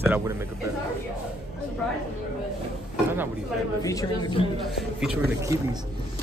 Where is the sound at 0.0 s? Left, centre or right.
Centre.